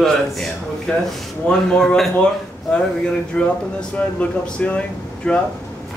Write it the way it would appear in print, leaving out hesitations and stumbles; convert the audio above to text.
Yeah. Okay. One more, one more. All right, we're gonna drop on this side. Look up ceiling. Drop.